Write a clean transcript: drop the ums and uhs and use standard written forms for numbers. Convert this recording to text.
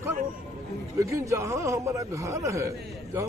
करो, लेकिन जहाँ हमारा घर है, जहाँ।